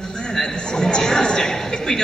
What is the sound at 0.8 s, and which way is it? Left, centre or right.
A man's voice, centre.